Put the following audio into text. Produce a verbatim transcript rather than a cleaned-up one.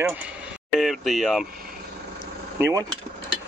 Now, the um, new one.